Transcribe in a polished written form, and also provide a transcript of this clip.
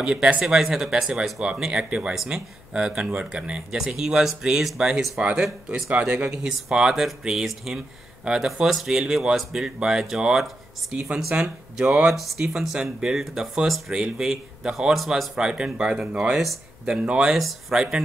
अब ये passive voice है तो पैसिव वॉइस को आपने एक्टिव वॉइस में कन्वर्ट करना है। जैसे he was praised by his father, तो इसका आ जाएगा कि his father praised him. The first railway was built by George Stephenson. George Stephenson built the first railway. The horse was frightened by the noise. The noise frightened.